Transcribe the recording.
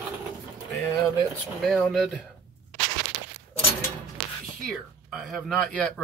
And it's mounted here. I have not yet